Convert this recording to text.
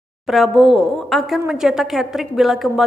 Prabowo akan mencetak hat-trick bila kembali.